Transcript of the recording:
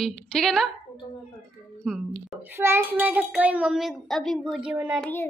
ठीक है ना? फ्रेंड्स मैं थक गई, मम्मी अभी गोजी बना रही है।